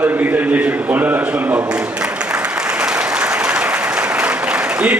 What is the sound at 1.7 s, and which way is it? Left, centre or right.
Applause, centre.